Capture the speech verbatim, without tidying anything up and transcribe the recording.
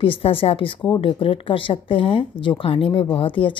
पिस्ता से आप इसको डेकोरेट कर सकते हैं, जो खाने में बहुत ही अच्छा।